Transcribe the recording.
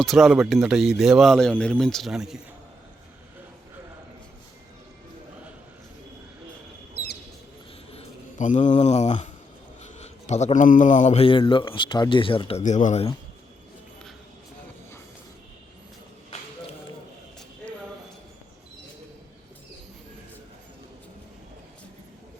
సంవత్సరాలు పట్టిందట ఈ దేవాలయం నిర్మించడానికి. 1147లో స్టార్ట్ చేశారట దేవాలయం.